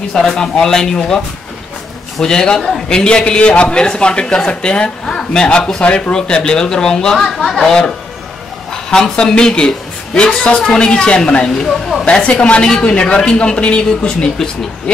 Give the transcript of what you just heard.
सारा काम ऑनलाइन ही होगा, हो जाएगा। इंडिया के लिए आप मेरे से कांटेक्ट कर सकते हैं, मैं आपको सारे प्रोडक्ट अवेलेबल करवाऊंगा और हम सब मिलके एक स्वस्थ होने की चैन बनाएंगे। पैसे कमाने की कोई नेटवर्किंग कंपनी नहीं, कोई कुछ नहीं, कुछ नहीं।